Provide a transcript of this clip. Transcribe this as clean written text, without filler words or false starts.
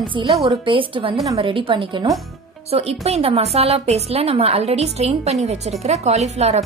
ஒரு பேஸ்ட் வந்து நம்ம ரெடி பண்ணிக்கணும். ஸோ இப்போ இந்த மசாலா பேஸ்ட்ல நம்ம ஆல்ரெடி ஸ்ட்ரெயின் பண்ணி வச்சிருக்கிற காலிஃபிளவரை